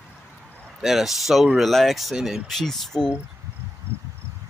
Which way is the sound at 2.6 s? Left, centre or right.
Centre.